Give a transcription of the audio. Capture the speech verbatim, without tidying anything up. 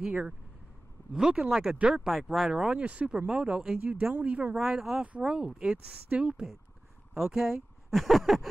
Here looking like a dirt bike rider on your supermoto and you don't even ride off-road. It's stupid. Okay?